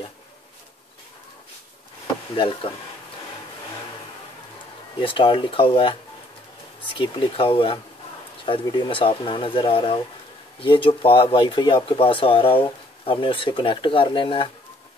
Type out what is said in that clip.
Welcome, ये star लिखा हुआ है, स्किप लिखा हुआ है, शायद वीडियो में साफ ना नज़र आ रहा हो। ये जो वाईफाई आपके पास आ रहा हो आपने उससे कनेक्ट कर लेना है।